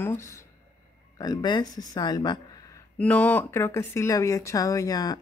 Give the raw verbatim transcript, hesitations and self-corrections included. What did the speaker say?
Tal vez se salva. No, creo que sí le había echado ya.